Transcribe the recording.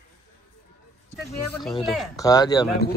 भैया को नहीं खिलाया? खा दिया मैंने।